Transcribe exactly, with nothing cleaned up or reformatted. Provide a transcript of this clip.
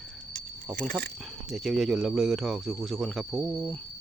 ขอบคุณครับอย่าเจ็บอย่าจนรับเลยก็ทองสุขุสุคนครับผม